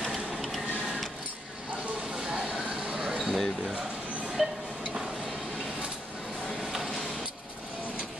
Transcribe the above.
Maybe.